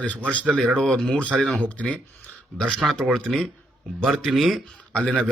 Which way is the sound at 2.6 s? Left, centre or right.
Centre.